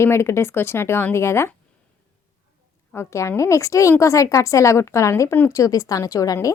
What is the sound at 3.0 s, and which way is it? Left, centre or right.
A woman's voice, left.